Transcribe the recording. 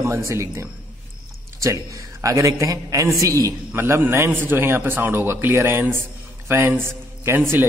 मन से लिख दें। चलिए आगे देखते हैं। NCE मतलब नैंस जो है यहाँ पे साउंड होगा, clearance, fence, cancellation.